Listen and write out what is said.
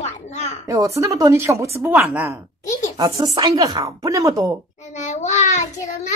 完了。哎呦，吃那么多你全部吃不完了。给你啊，吃三个好，不那么多。奶奶哇，吃到那。